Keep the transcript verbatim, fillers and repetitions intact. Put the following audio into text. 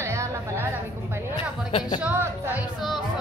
Le dar la palabra a mi compañera porque yo te aviso.